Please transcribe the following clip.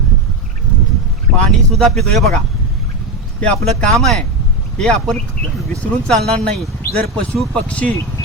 पाणी सुद्धा पितो. हे बघा, हे आपलं काम आहे, हे आपण विसरून चालणार नाही. जर पशु पक्षी.